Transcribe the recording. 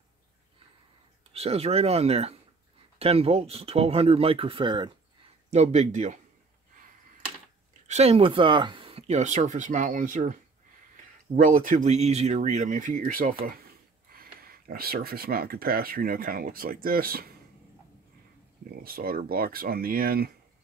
Says right on there, 10 volts, 1200 microfarad. No big deal. Same with, you know, surface mount ones. They're relatively easy to read. I mean, if you get yourself a surface mount capacitor, you know, kind of looks like this. Little solder blocks on the end.